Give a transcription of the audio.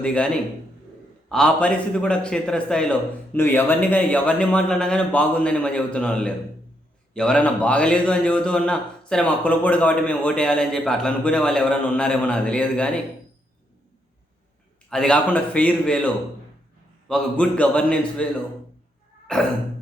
కానీ ఆ పరిస్థితి కూడా క్షేత్రస్థాయిలో నువ్వు ఎవరిని మాట్లాడినా కానీ బాగుందని మనం చెబుతున్నా లేరు. ఎవరైనా బాగలేదు అని చెబుతూ ఉన్నా సరే మా కులపోడు కాబట్టి మేము ఓటేయాలని చెప్పి అట్లా అనుకునే వాళ్ళు ఎవరైనా ఉన్నారేమో నాకు తెలియదు. కానీ అది కాకుండా ఫెయిర్ వేలో, ఒక గుడ్ గవర్నెన్స్ వేలో.